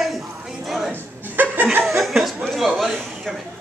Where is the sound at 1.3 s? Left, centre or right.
Right.